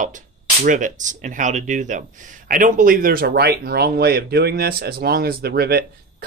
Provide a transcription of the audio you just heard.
Rivets and how to do them. I don't believe there's a right and wrong way of doing this as long as the rivet